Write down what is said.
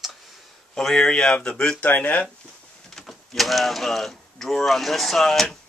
Over here you have the booth dinette. You'll have a drawer on this side.